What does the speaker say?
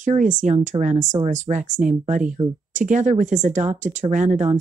Curious young Tyrannosaurus Rex named Buddy who, together with his adopted Pteranodon